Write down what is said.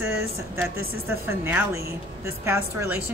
That this is the finale. This past relationship.